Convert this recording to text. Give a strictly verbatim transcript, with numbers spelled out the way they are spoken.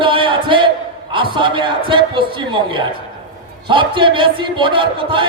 আছে, আসামে আছে, পশ্চিমবঙ্গে আছে। সবচেয়ে বেশি বর্ডার কোথায়?